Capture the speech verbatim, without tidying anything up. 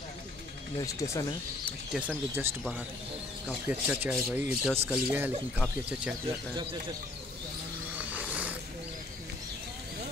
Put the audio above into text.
यह स्टेशन है, स्टेशन के जस्ट बाहर काफ़ी अच्छा चाय भाई, ये दस का लिया है लेकिन काफ़ी अच्छा चाय पिलाता है।